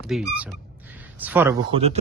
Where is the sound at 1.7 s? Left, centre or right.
Right.